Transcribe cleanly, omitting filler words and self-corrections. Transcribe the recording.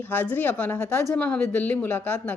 હાજરી આપવાના હતા, જેમાં હવે દિલ્હી મુલાકાતના.